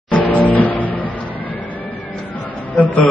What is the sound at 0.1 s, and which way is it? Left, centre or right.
Music, left.